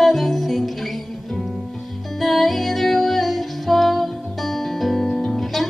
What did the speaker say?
Thinking neither would fall.